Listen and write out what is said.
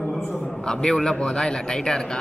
அப்படியே உள்ளே போகுதா இல்லை டைட்டாக இருக்கா?